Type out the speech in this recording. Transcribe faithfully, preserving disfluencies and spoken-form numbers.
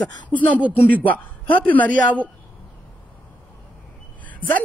Usina kumbokumbigwa, vape mari yavo.